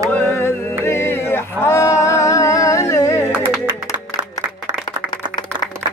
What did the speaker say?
والريحانة.